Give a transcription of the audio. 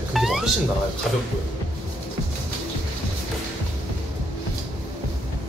그게 훨씬 나아요. 가볍고요.